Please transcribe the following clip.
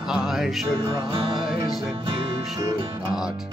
I should rise and you should not.